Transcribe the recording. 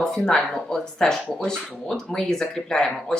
Фінальну стежку ось тут. Ми її закріпляємо ось.